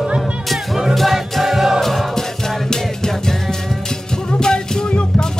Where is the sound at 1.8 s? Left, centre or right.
Centre.